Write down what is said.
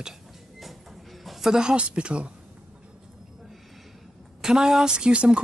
For the hospital. Can I ask you some